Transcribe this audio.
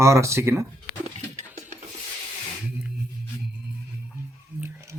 পাওয়ার আসছে কিনা।